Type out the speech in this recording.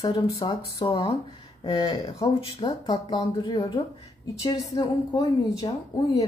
Sarımsak, soğan, havuçla tatlandırıyorum. İçerisine un koymayacağım. Un yerine